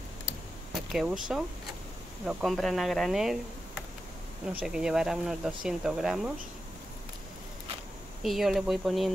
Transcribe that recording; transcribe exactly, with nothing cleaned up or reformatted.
El que uso, lo compran a granel, no sé qué llevará, unos doscientos gramos. Y yo le voy poniendo.